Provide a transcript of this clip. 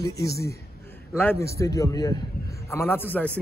Easy. Live in stadium here. I'm an artist I sing.